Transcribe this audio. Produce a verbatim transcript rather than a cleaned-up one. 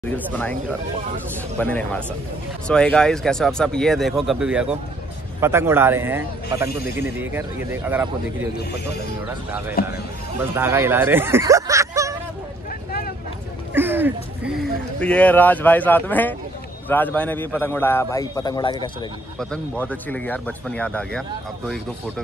Reels बनाएंगे और बहुत कुछ बने रहे हमारे साथ। सो हे गाइस, कैसे हो आप सब? ये देखो गब्बी भैया को पतंग उड़ा रहे हैं। पतंग तो दिख ही नहीं रही है, खैर ये देख, अगर आपको दिख रही होगी ऊपर तो धागा हिला रहे हैं, बस धागा हिला रहे हैं। तो ये राज भाई साथ में, राज भाई ने भी पतंग उड़ाया। भाई पतंग उड़ा के कैसे लगी? पतंग बहुत अच्छी लगी यार, बचपन याद आ गया। अब तो एक दो फोटो।